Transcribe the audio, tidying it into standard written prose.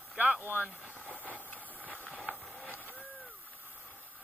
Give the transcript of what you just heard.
Got one.